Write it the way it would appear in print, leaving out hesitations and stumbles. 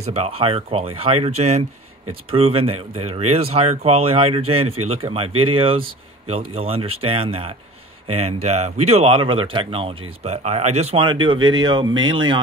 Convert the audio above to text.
About higher quality hydrogen. It's proven that there is higher quality hydrogen. If you look at my videos, you'll understand that. And we do a lot of other technologies, but I just want to do a video mainly.